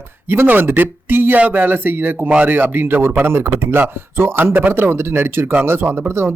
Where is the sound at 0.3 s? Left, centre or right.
Right.